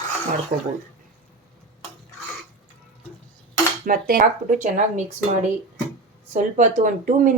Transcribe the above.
ಮಾಡ್ಕೋಬೋದು. ಮತ್ತೆ ಹಾಕ್ಬಿಟ್ಟು ಚೆನ್ನಾಗಿ ಮಿಕ್ಸ್ ಮಾಡಿ ಸ್ವಲ್ಪ ಹೊತ್ತು ಒಂದು 2 ಮಿನಿಟ್ಸ್.